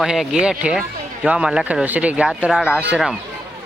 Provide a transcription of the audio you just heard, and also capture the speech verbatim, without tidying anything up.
હે ગેટ હે, જો આમાં લખેલું શ્રી ગાત્રાળ આશ્રમ.